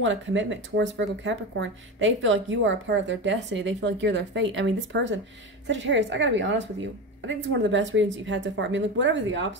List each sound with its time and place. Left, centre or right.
0.0 s speech: right